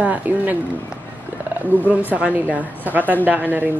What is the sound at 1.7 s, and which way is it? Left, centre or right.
Speech, left.